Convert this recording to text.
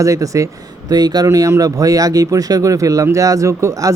যাইতেছে। তো এই কারণেই আমরা ভয়ে আগেই পরিষ্কার করে ফেললাম যে আজ হোক আজ।